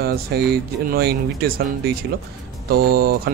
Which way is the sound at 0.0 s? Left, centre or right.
Right.